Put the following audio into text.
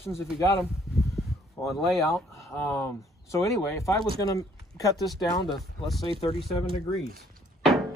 If you got them on layout. So anyway, if I was going to cut this down to, let's say, 37 degrees.